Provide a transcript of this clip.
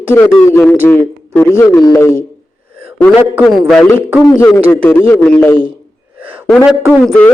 இருக்கிறது என்று புரியவில்லை. உனக்கும் வலிக்கும் என்று தெரியவில்லை. உனக்கும்.